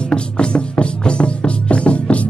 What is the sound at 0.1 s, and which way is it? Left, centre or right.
Music, left.